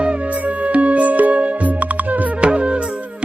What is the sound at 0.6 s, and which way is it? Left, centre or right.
Music, right.